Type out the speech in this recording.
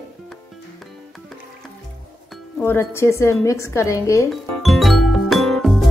और अच्छे से मिक्स करेंगे।